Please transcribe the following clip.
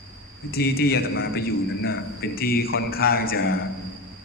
ที่ที่อาตมาไปอยู่นั้นน่ะเป็นที่ค่อนข้างจะ